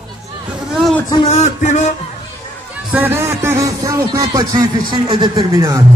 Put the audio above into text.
Fermiamoci un attimo, sedetevi, siamo qui pacifici e determinati.